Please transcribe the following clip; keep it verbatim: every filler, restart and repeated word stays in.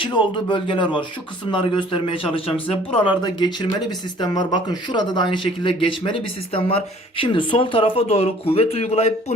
Olduğu bölgeler var. Şu kısımları göstermeye çalışacağım size. Buralarda geçirmeli bir sistem var. Bakın şurada da aynı şekilde geçmeli bir sistem var. Şimdi sol tarafa doğru kuvvet uygulayıp bu